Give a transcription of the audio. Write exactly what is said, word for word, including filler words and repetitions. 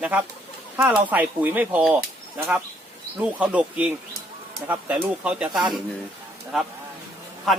นะครับ ถ้าเราใส่ปุ๋ยไม่พอนะครับ ลูกเขาดกจริง นะครับ แต่ลูกเขาจะสั้น นะครับ พัน